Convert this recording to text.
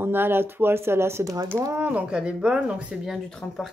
On a la toile, celle-là c'est Dragon, donc elle est bonne, donc c'est bien du 30 par